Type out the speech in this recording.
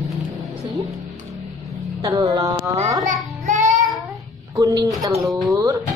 Telur, kuning telur.